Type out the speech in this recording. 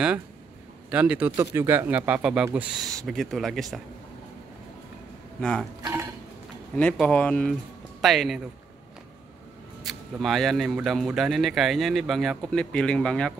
Dan ditutup juga nggak apa-apa, bagus begitu lagi sah. Nah, ini pohon petai ini tuh lumayan nih, mudah-mudahan ini kayaknya nih Bang Yakub nih, feeling Bang Yakub.